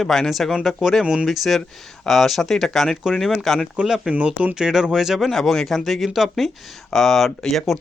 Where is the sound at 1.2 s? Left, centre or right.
Centre.